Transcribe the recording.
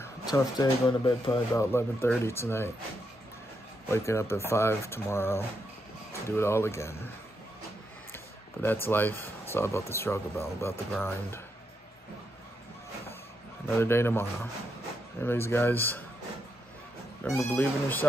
Tough day, going to bed probably about 11:30 tonight. Waking up at 5 tomorrow to do it all again. But that's life. It's all about the struggle, about the grind. Another day tomorrow. Anyways, guys, remember, believe in yourself.